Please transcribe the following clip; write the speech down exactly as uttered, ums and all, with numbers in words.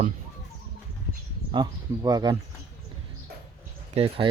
เอาว่ากัน แก้ไข